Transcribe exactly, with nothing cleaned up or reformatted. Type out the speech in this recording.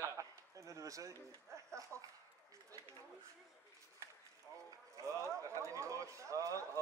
En naar de wc. Oh, dat gaat niet goed. Oh, oh.